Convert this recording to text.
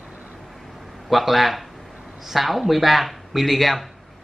Hoặc là 63 mg.